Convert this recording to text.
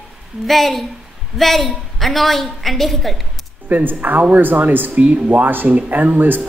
Very, very annoying and difficult. Spends hours on his feet washing endless.